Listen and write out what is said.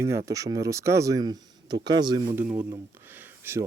То, що ми розказуємо, доказуємо один одному. Все.